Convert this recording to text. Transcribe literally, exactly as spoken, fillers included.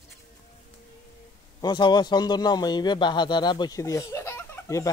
আমার সবাই সুন্দর না, ইবে বাহাতারা বসে দিয়ে। ইবে।